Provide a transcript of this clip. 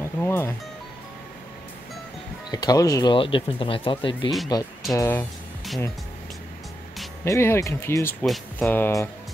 Not gonna lie. The colors are a lot different than I thought they'd be, but maybe I had it confused with